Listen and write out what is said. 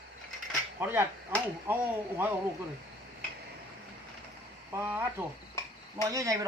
ขออนุญาตเอาหอยออกลูกตัวนี้ ปาดโถ หน่วยใหญ่ๆ พี่